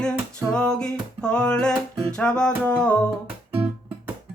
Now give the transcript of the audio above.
저기 벌레를 잡아줘.